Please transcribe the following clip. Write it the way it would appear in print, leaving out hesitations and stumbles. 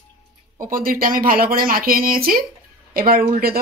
ওপর দিকটা আমি ভালো করে মাখিয়ে নিয়েছি। এবার উল্টে দেবো।